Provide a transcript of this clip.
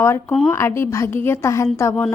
ᱯᱟᱣᱟᱨ ᱠᱚᱦᱚᱸ ᱟᱹᱰᱤ ᱵᱷᱟᱹᱜᱤ ᱜᱮ ᱛᱟᱦᱮᱱ ᱛᱟᱵᱚᱱᱟ᱾